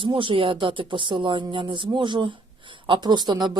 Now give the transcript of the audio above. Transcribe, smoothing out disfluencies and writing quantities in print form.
Зможу я дати посилання, не зможу, а просто наберу.